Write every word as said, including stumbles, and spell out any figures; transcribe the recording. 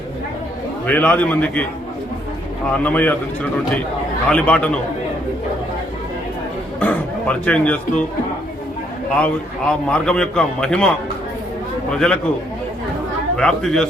వేలాది మందికి ఆ అన్నమయ్య నడిచినటువంటి కాలిబాటను పరిచయం చేస్తూ, ఆ ఆ మార్గం యొక్క మహిమ ప్రజలకు వ్యాప్తి చేస్తూ.